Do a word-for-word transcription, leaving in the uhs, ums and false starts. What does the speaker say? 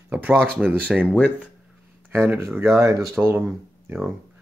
approximately the same width. Handed it to the guy and just told him, you know,